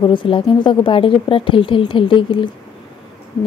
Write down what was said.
କରୁଥିଲା, କିନ୍ତୁ ତାକୁ ବାଡ଼ିରେ ପୁରା ଠେଲି ଠେଲି ଠେଲି ଠେଲି।